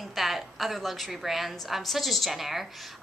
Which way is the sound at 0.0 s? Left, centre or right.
Centre.